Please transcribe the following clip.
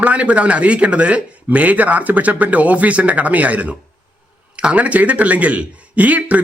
പാംപ്ലാനി പിതാവിനെ അറിയിക്കേണ്ടത് major arch ബിഷപ്പിന്റെ ഓഫീസിന്റെ കടമയായിരുന്നു. അങ്ങനെ ചെയ്തിട്ടില്ലെങ്കിൽ ഈ